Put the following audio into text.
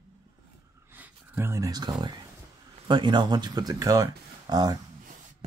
Really nice color. But you know, once you put the color,